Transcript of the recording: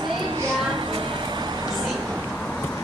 Sì.